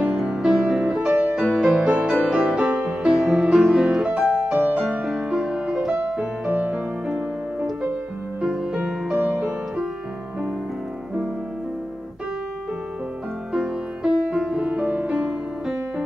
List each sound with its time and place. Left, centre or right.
0.0 s music: centre; by 4.7 s right
5.0 s music: centre
7.1 s music: centre
13.5 s music: centre